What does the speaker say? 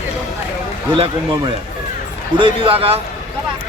गेल्या कुंभमेळ्यात. कुठे ती जागा?